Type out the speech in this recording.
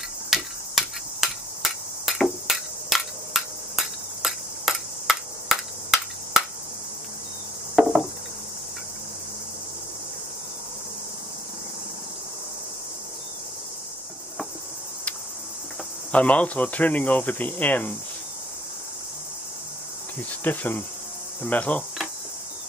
I'm also turning over the ends to stiffen the metal.